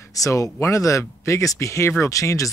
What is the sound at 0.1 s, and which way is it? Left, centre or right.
Speech, left.